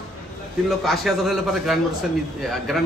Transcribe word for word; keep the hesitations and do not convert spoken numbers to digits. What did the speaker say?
তিন লক্ষ আশি হাজার হলে পরে গ্র্যান্ড মোটরসের গ্র্যান্ড।